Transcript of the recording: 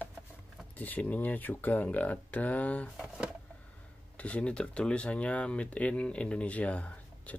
Di sininya juga nggak ada. Di sini tertulis hanya Made in Indonesia.